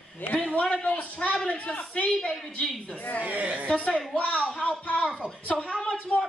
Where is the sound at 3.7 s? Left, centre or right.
Left.